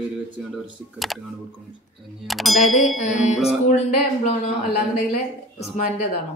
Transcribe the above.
പേര് വെച്ച് കണ്ട് ഒരു സ്റ്റിക്കർ ഇട്ട് കണ്ട് കൊടുക്കും. അതായത് സ്കൂളിന്റെ എംബ്ലമാണോ അല്ലാന്നുണ്ടെങ്കിൽ ഉസ്മാന്റെ അതാണോ?